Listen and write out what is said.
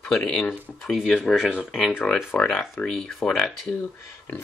Put it in previous versions of Android 4.3, 4.2, and